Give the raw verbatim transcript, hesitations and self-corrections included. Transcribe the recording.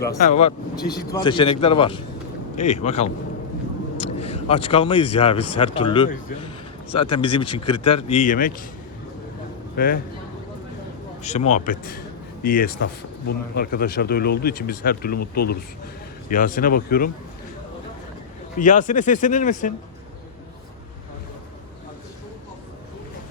Ha, var. Çeşit var. Seçenekler var. İyi bakalım. Aç kalmayız ya biz her türlü. Zaten bizim için kriter iyi yemek ve işte muhabbet. İyi esnaf. Bunun arkadaşlar da öyle olduğu için biz her türlü mutlu oluruz. Yasin'e bakıyorum. Yasin'e seslenir misin?